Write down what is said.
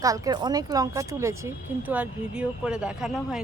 কালকে অনেক লঙ্কা তুলেছি, কিন্তু আর ভিডিও করে দেখানো হয়নি।